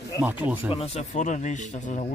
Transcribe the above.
Macht auch Sinn. War das erforderlich, dass er da